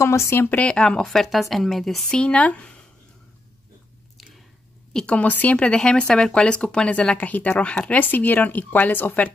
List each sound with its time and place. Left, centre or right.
0.0 s speech: left
0.6 s speech: centre
1.0 s speech: centre
2.0 s speech: left
5.0 s speech: left
5.6 s speech: left